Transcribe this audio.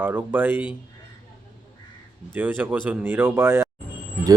શાહરૂખભાઈ, જોઈ શકો છો નીરવભાઈ. જોઈ.